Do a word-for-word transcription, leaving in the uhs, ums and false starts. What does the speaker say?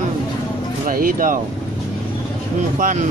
Không phải ít đâu. Không khoan.